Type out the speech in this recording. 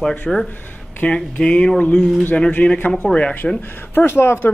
Lecture. Can't gain or lose energy in a chemical reaction. First law of